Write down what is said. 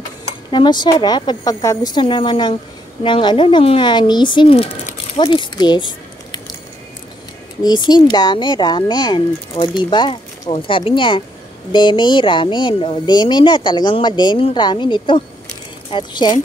Na masarap. At pagka gusto naman ng Nissin, what is this? Nissin Dame Ramen. O, di ba? O, sabi niya, Deme Ramen. O, deme na. Talagang mademing ramen ito. At syempre,